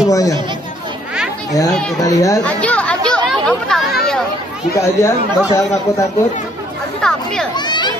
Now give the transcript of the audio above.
Semuanya. Ya, kita lihat. Aju, aku tampil. Buka aja, nggak usah takut-takut. Aju tampil.